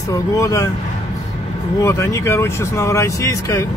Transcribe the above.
Года. Вот, они, короче, с Новороссийска.